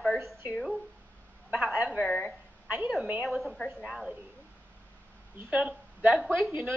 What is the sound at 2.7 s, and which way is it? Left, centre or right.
Speech, centre.